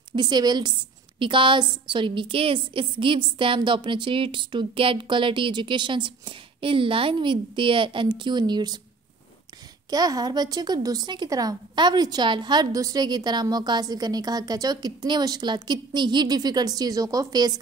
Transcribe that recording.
Disabled because it gives them the opportunity to get quality education in line with their unique needs. क्या हर बच्चे को दूसरे की तरह, एवरी चाइल्ड, हर दूसरे की तरह मौका हासिल करने का हक है, चाहे कितनी मुश्किल, कितनी ही डिफ़िकल्ट चीज़ों को फेस।